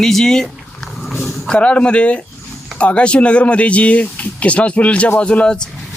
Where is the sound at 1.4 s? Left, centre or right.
Left.